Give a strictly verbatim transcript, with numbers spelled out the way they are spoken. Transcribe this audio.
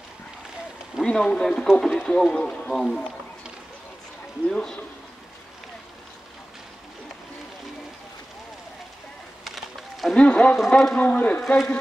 Wino neemt de koppositie over van Niels. En Niels haalt hem buitenom weer in. Kijk eens.